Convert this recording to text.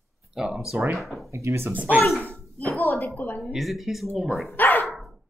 Oh, I'm sorry. I give you some space. 이거 내 거 맞네? Is it his homework?